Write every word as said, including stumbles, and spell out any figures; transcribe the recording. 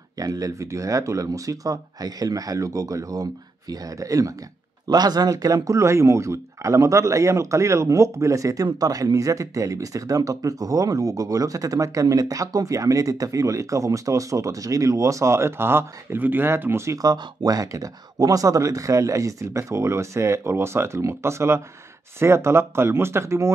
يعني للفيديوهات وللموسيقى، هيحل محله Google Home في هذا المكان. لاحظ هنا الكلام كله هي موجود. على مدار الأيام القليلة المقبلة سيتم طرح الميزات التالية باستخدام تطبيق Home اللي هو Google Home. ستتمكن من التحكم في عملية التفعيل والإيقاف ومستوى الصوت وتشغيل الوسائط، ها الفيديوهات، الموسيقى وهكذا، ومصادر الإدخال لأجهزة البث والوسائط المتصلة. سيتلقى المستخدمون.